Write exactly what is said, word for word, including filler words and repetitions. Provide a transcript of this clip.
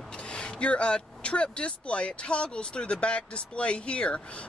Your uh, trip display, it toggles through the back display here.